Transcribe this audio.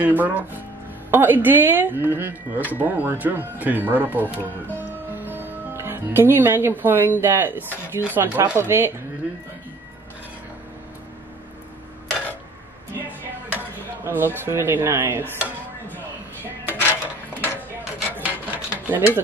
Came right off. Oh, it did? Mm-hmm. That's the bone right there. Came right up off of it. Can you imagine pouring that juice on top of it? Mm-hmm. It looks really nice. That is a